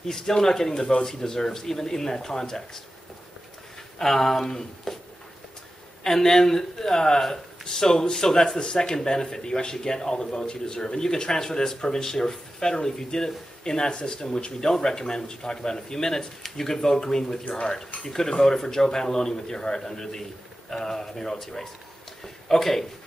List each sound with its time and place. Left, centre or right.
0.0 s a man's voice: centre
4.0 s a man's voice: centre
6.0 s a man's voice: centre